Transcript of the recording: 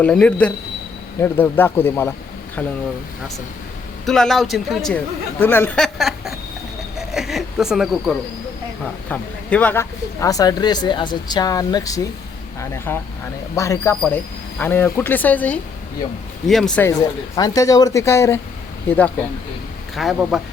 निर्धर निर्धर दाखवू दे मला खालून वरून असं. तुला लावचीन फिवचीन तुला तसं नको करू. हां, थांब. हे बघा, असा ड्रेस आहे, असं छान नक्षी आणि हा आणि भारी कापड आहे. आणि कुठली साईज आहे ही? M. M size आहे. आणि त्याच्यावरती काय रे, हे दाखव. काय बाबा.